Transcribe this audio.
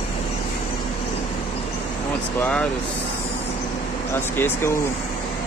Montes Claros. Acho que esse que eu.